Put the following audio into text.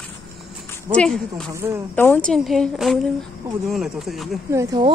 Bo chini tong khang le. Tong chini the, abo de ma. Abo de ma naithok the le. Naithok.